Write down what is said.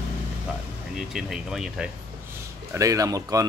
Điện thoại như trên hình các bác nhìn thấy. Ở đây là một con.